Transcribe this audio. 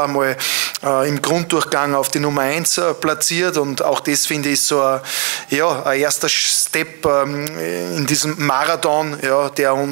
Einmal im Grunddurchgang auf die Nummer 1 platziert und auch das finde ich so ein erster Step in diesem Marathon, ja, der